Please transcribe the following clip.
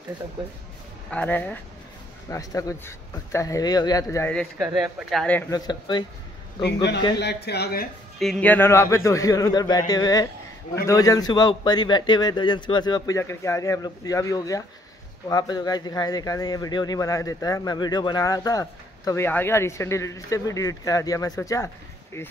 सब कोई आ रहे हैं, नाश्ता कुछ लगता है हैवी हो गया तो डाइजेस्ट कर रहे हैं, पचा रहे हैं हम लोग सब कोई घूम घूम के। आ गए तीन जन और वहाँ पे दो जन उधर बैठे हुए हैं और दो जन सुबह ऊपर ही बैठे हुए हैं, दो जन सुबह सुबह पूजा करके आ गए हम लोग, पूजा भी हो गया वहाँ पे। तो गाइस दिखाई देखा नहीं, ये वीडियो नहीं बनाने देता है। मैं वीडियो बना रहा था तो अभी आ गया, रिसेंट डिलीट से भी डिलीट करा दिया। मैं सोचा।